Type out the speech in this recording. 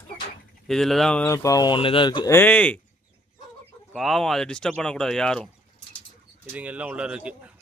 இதில் தான் பாவம் ஒன்று தான் இருக்குது. ஏய் பாவம், அதை டிஸ்டர்ப் பண்ணக்கூடாது யாரும். இதுங்க எல்லாம் உள்ளே இருக்குது.